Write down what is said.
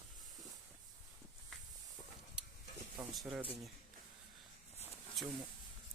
Там всередині в цьому.